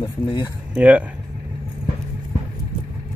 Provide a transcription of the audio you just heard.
Familiar. Yeah.